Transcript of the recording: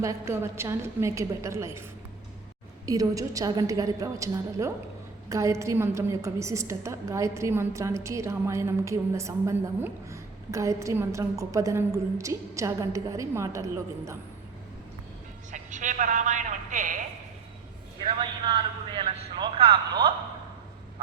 Back to our channel Make a Better Life. ఈరోజు చాగంటి గారి ప్రవచనాలలో గాయత్రి మంత్రం యొక్క విశిష్టత, గాయత్రి మంత్రానికి రామాయణంకి ఉన్న సంబంధము, గాయత్రి మంత్రం గొప్పదనం గురించి చాగంటి గారి మాటల్లో విందాం. సంక్షేప రామాయణం అంటే 24,000 శ్లోకాల్లో.